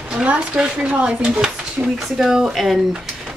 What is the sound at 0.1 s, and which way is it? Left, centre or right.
Speech, right.